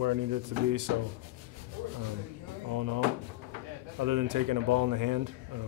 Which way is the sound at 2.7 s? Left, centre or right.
Right.